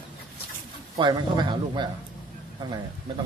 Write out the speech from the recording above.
ปล่อยมันเข้าไปหาลูกไหมอ่ะข้างในอะไม่ต้อง